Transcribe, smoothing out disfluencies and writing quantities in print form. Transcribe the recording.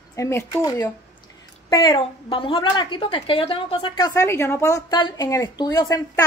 En mi estudio. Pero vamos a hablar aquí porque es que yo tengo cosas que hacer y yo no puedo estar en el estudio sentada.